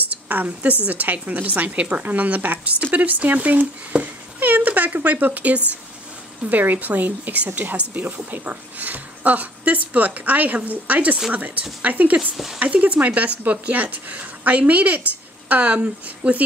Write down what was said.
This is a tag from the design paper, and on the back just a bit of stamping. And the back of my book is very plain, except it has a beautiful paper. Oh, this book, I just love it. I think it's my best book yet. I made it with the